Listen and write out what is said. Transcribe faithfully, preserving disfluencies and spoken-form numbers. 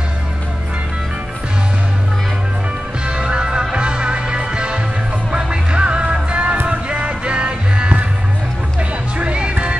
When we come down, yeah, yeah, yeah. We'll be dreaming.